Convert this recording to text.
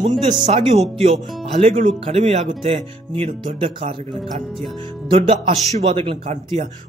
ಮುಂದೆ ಸಾಗಿ ಹೋಗ್ತೀಯೋ ಅಲೆಗಳು ಕಡಿಮೆಯಾಗುತ್ತೆ. ನೀನು ದೊಡ್ಡ ಕಾರ್ಯಗಳನ್ನು ಕಾಣ್ತೀಯ, ದೊಡ್ಡ ಆಶೀರ್ವಾದಗಳನ್ನು ಕಾಣ್ತೀಯ.